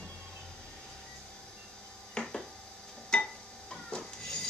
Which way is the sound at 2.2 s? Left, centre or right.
Left.